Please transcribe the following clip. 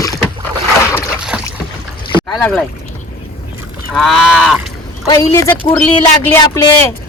काय लागलाय? हा, पहिलीच कुर्ली लागली आपले.